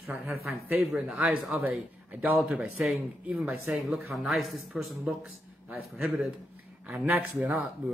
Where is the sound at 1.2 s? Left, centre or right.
Right.